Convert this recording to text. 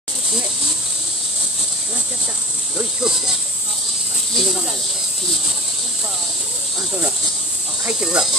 ね。終わっちゃった。黒い表記で。あ、そうだ。あ、書いてるほら。